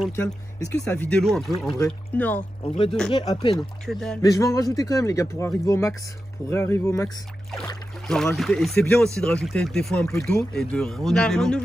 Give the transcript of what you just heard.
Calme. Est-ce que ça a vidé l'eau un peu en vrai? Non. En vrai de vrai, à peine. Que dalle. Mais je vais en rajouter quand même, les gars, pour arriver au max. Pour réarriver au max. Je vais en rajouter. Et c'est bien aussi de rajouter des fois un peu d'eau et de renouveler l'eau.